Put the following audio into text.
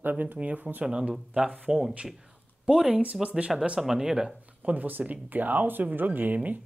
Da ventoinha funcionando da fonte. Porém, se você deixar dessa maneira, quando você ligar o seu videogame,